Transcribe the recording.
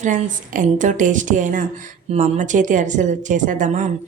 Friends, ఎంతో tasty అయిన మా అమ్మ చేతి అరిసెలు చేసేద్దామా?